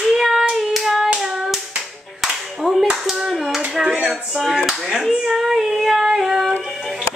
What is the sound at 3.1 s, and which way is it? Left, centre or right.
Hands, centre.